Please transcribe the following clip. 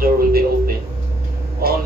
Door will be open. All.